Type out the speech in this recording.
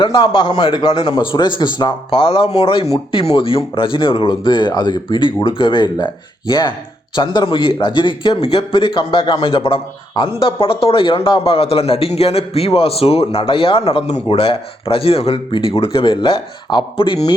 இரண்டாம் பாகமாக எடுக்கலான்னு நம்ம சுரேஷ் கிருஷ்ணா பல முறை முட்டி மோதியும் ரஜினி அவர்கள் வந்து அதுக்கு பிடி கொடுக்கவே இல்லை. ஏன்? சந்திரமுகி ரஜினிக்கே மிகப்பெரிய கம்பேக் அமைந்த படம். அந்த படத்தோட இரண்டாம் பாகத்தில் நடிங்கன்னு பி வாசு நடையா நடந்தும் கூட ரஜினி அவர்கள் பிடி கொடுக்கவே இல்லை. அப்படி.